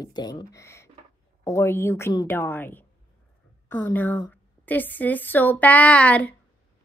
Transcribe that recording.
Thing, or you can die. Oh no, this is so bad.